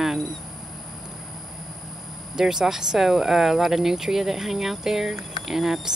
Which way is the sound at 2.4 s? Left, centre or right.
Centre.